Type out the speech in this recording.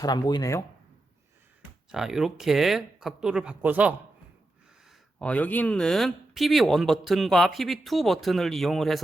잘 안 보이네요. 자, 이렇게 각도를 바꿔서 여기 있는 PB1 버튼과 PB2 버튼을 이용을 해서.